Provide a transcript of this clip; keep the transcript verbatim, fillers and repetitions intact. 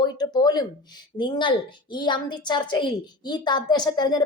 പോയിട്ട് പോലും നിങ്ങൾ ഈ അന്തിച്ചർച്ചയിൽ ഈ തദ്ദേശ തെരഞ്ഞെടുപ്പ്.